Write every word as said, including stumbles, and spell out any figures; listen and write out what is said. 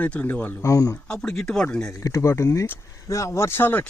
రైతులు ఉండేవాళ్ళు. అవును. అప్పుడు గిట్టుబాటు ఉండేది. గిట్టుబాటు ఉంది. వర్షాలు.